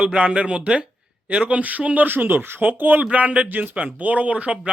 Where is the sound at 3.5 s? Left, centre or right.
Right.